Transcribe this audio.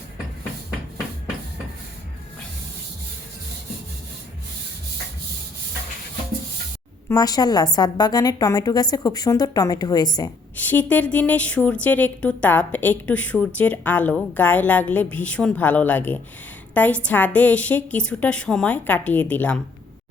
মাশাল্লাহ, ছাদ বাগানের টমেটো গাছে খুব সুন্দর টমেটো হয়েছে। শীতের দিনে সূর্যের একটু তাপ, একটু সূর্যের আলো গায়ে লাগলে ভীষণ ভালো লাগে। তাই ছাদে এসে কিছুটা সময় কাটিয়ে দিলাম।